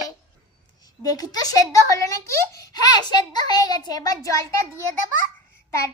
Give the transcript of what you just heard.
দেখি তো সেদ্ধ হলো নাকি? হ্যাঁ, সেদ্ধ হয়ে গেছে। এবার জলটা দিয়ে দেবো। তারপর।